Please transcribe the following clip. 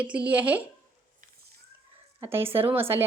घेतलेली आहे. आता हे सर्व मसाले.